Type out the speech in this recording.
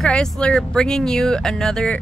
Chrysler bringing you another